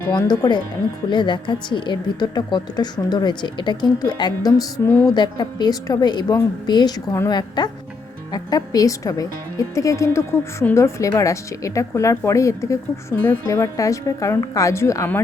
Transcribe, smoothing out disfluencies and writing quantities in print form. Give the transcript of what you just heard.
বন্ধ করে আমি খুলে দেখাচ্ছি এর ভিতরটা কতটা সুন্দর হয়েছে। এটা কিন্তু একদম স্মুথ একটা পেস্ট হবে এবং বেশ ঘন একটা পেস্ট হবে। এর থেকে কিন্তু খুব সুন্দর ফ্লেভার আসছে। এটা খোলার পরেই এর থেকে খুব সুন্দর ফ্লেভারটা আসবে, কারণ কাজু আমার।